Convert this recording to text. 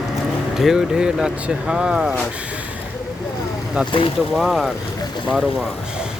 ঢেউ ঢেউ নাচছে হাঁস, তাতেই তোমার 12 মাস।